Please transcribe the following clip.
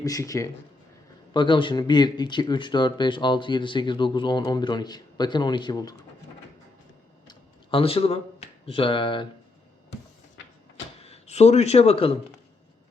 72. Bakalım şimdi 1, 2, 3, 4, 5, 6, 7, 8, 9, 10, 11, 12. Bakın 12 bulduk. Anlaşıldı mı? Güzel. Soru 3'e bakalım.